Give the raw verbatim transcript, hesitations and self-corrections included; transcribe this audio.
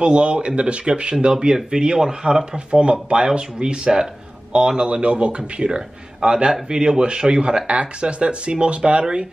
Below in the description, there'll be a video on how to perform a BIOS reset on a Lenovo computer. Uh, that video will show you how to access that C MOS battery.